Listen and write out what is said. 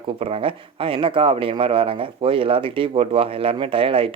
கூப்பிட்றாங்க. என்னக்கா அப்படிங்கிற மாதிரி வராங்க. போய் எல்லாத்துக்கும் டீ போட்டு வா, எல்லாருமே டயர்ட் ஆகிட்டு.